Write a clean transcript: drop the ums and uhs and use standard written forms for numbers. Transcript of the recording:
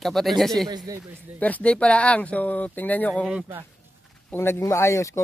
Kapatid niya si First day, first day. First day pa lang. So tingnan nyo kung naging maayos.